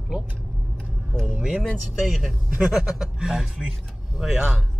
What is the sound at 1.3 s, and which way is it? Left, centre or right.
Speech, right.